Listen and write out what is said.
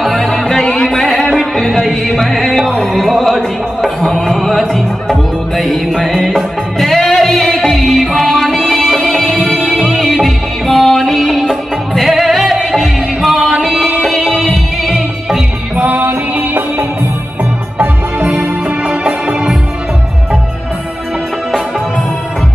मर गई मैं, मिट गई मैं, ओ जी हाँ जी, हो गई मैं तेरी दीवानी, दीवानी, तेरी दीवानी, दीवानी।